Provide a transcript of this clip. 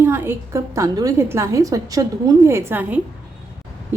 हा 1 कप तांदूळ घेतला आहे, स्वच्छ धुवून घ्यायचा आहे.